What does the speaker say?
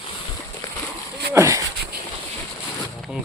Akong.